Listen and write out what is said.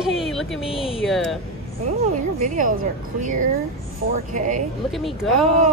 Hey, look at me. Ooh, your videos are clear, 4K. Look at me go.